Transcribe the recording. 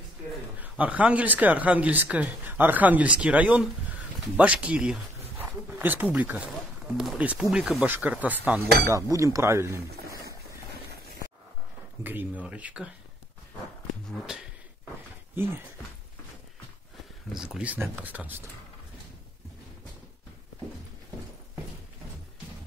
Архангельский район, Башкирия. Республика. Республика Башкортостан. Вот, да, будем правильными. Гримерочка. Вот. И закулисное пространство.